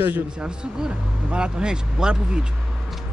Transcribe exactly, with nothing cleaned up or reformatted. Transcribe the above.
Ajuda. Você segura. Então vai lá, Torrente, bora pro vídeo.